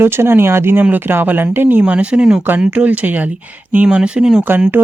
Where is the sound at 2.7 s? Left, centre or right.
Right.